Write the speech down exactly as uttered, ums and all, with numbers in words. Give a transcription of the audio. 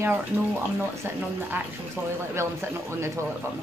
No, I'm not sitting on the actual toilet. Well, I'm sitting on the toilet, but I'm not.